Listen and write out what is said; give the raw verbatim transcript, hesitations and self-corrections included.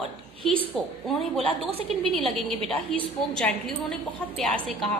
He spoke, उन्होंने बोला दो सेकंड भी नहीं लगेंगे बेटा। He spoke gently, उन्होंने बहुत प्यार से कहा।